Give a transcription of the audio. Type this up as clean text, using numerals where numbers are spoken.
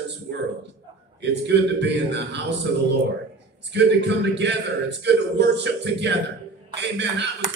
World. It's good to be in the house of the Lord. It's good to come together. It's good to worship together. Amen. I was